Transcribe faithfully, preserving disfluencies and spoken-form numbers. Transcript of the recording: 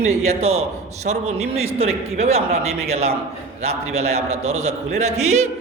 এত সর্বনিম্ন স্তরে কিভাবে আমরা নেমে গেলাম? রাত্রিবেলায় আমরা দরজা খুলে রাখি।